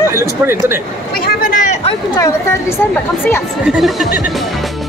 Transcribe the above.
It looks brilliant, doesn't it? We have an open day on the 3rd of December. Come see us.